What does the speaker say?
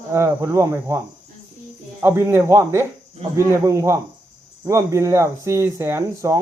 เออเพิ่นรวมให้พร้อม เอาบิลให้พร้อมเด้เอาบิลให้เบิ่งพร้อม รวมบิลแล้ว4 2